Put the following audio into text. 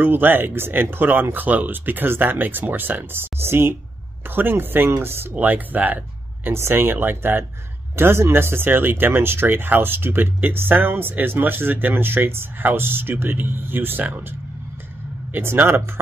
Legs and put on clothes, because that makes more sense. See, putting things like that and saying it like that doesn't necessarily demonstrate how stupid it sounds as much as it demonstrates how stupid you sound. It's not a